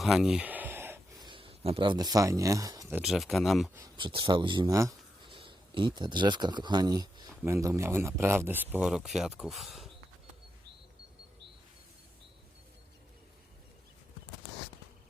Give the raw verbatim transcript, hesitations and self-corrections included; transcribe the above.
Kochani, naprawdę fajnie. Te drzewka nam przetrwały zimę. I te drzewka, kochani, będą miały naprawdę sporo kwiatków.